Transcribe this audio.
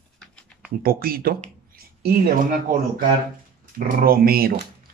Un poquito. Y le van a colocar romero.